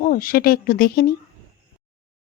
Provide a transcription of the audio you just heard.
সেটা একটু দেখে নিই।